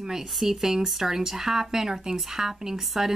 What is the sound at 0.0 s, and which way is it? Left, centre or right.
Speech, centre.